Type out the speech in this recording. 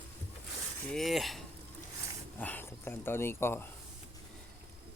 โอเค อ่ะทุกท่านตอนนี้ก็